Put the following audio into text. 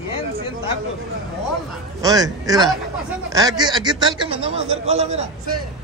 100 tacos. Oye, mira. Aquí está el que mandamos a hacer cola, mira. Sí.